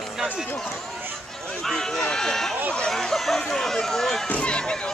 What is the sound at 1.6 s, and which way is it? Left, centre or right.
Speech, centre.